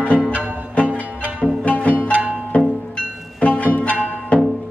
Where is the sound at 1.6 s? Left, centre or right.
Left.